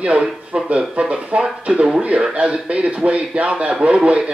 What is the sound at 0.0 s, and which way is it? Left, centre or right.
A man's voice, right.